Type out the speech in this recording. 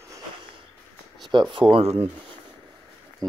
It's about 400.